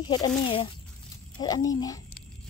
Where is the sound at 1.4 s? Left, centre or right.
Centre.